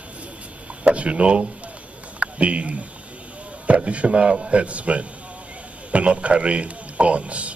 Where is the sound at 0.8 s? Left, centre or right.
Right.